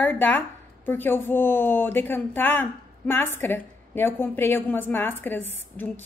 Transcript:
Guardar, porque eu vou decantar máscara, né? Eu comprei algumas máscaras de 1